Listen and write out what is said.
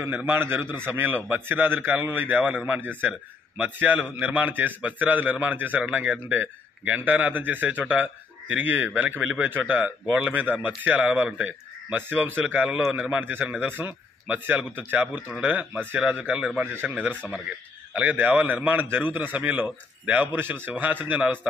నిర్మాణం జరుగుతున్న సమయంలో మత్స్యరాజుల కాలంలో ఈ దేవాలయం నిర్మాణం చేశారు. మత్స్యాలు నిర్మాణం చేసి మత్స్యరాజులు నిర్మాణం చేశారు అన్నాక ఏంటంటే ఘంటానాదం చేసే చోట, తిరిగి వెనక్కి వెళ్ళిపోయే చోట గోడల మీద మత్స్యాలు ఆనవాలు ఉంటాయి. మత్స్యవంశుల కాలంలో నిర్మాణం చేసిన నిదర్శనం మత్స్యాల గుర్తు, చేప గుర్తు ఉండడమే మత్స్యరాజుల కాలంలో నిర్మాణం చేసిన నిదర్శనం మనకి. అలాగే దేవాలయ నిర్మాణం జరుగుతున్న సమయంలో దేవపురుషులు సింహాసనం 4